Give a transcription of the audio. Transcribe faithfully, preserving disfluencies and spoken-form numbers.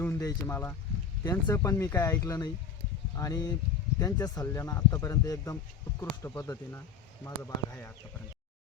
लिहून द्यायचे मला. त्यांचं पण मी काय ऐकलं नाही आणि त्यांच्या सल्ल्यानं आत्तापर्यंत एकदम उत्कृष्ट पद्धतीनं माझा बाग आहे आत्तापर्यंत.